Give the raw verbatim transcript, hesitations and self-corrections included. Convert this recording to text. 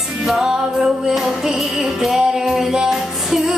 Tomorrow will be better than today.